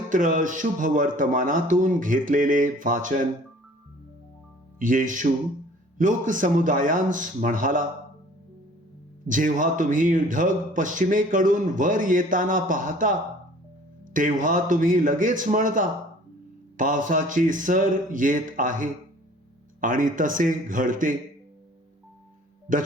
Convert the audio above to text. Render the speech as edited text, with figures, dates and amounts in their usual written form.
पवित्र शुभवर्तमानातून घेतलेले वाचन. येशू लोकसमुदायांस म्हणाला, जेव्हा तुम्ही ढग पश्चिमेकडून वर येताना पाहता तेव्हा तुम्ही लगेच म्हणता, पावसाची सर येत आहे, आणि तसे घडते.